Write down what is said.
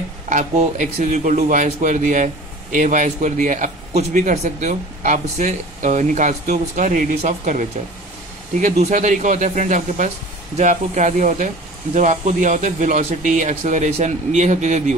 आपको x is equal to y square दिया है, ए वाई स्क्वायर दिया है, आप कुछ भी कर सकते हो, आप उससे निकाल सकते हो उसका radius of curvature, ठीक है। दूसरा तरीका होता है फ्रेंड्स आपके पास, जब आपको क्या दिया होता है, जब आपको दिया होता है वेलोसिटी, एक्सेलरेशन, ये सब चीज़ें दी।